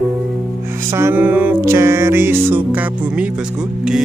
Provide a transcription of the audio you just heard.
Sun Cherry Sukabumi bosku, di